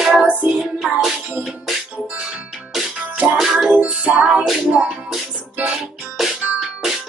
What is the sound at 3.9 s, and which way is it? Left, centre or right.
Music, right.